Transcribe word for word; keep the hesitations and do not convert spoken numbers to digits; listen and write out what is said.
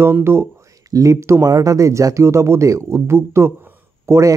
দ্বন্দ্ব লিপ্ত মারাঠাদের জাতীয়তাবোধে উদ্বুদ্ধ করে।